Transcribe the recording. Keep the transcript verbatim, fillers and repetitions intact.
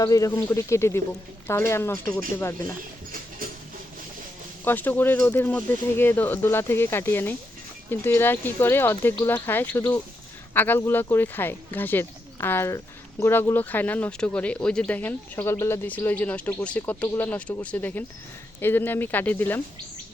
এরকম করে কেটে দিব, তাহলে আর নষ্ট করতে পারবে না। কষ্ট করে রোদের মধ্যে থেকে দোলা থেকে কাটিয়ে আনে, কিন্তু এরা কি করে, অর্ধেকগুলা খায়, শুধু আগালগুলা করে খায় ঘাসের, আর গোড়াগুলো খায় না, নষ্ট করে। ওই যে দেখেন সকালবেলা দিছিল, ওই যে নষ্ট করছে, কতগুলো নষ্ট করছে দেখেন। এই জন্য আমি কাটিয়ে দিলাম।